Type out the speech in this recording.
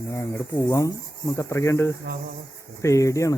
അങ്ങോട്ട് പോവാൻ നമുക്ക് അത്രയ്ക്കുണ്ട് പേടിയാണ്.